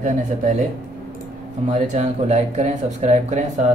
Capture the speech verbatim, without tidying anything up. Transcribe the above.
करने से पहले हमारे चैनल को लाइक करें, सब्सक्राइब करें, साथ।